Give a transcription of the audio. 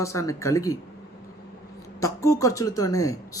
కలిగి తక్కువ ఖర్చులతోనే.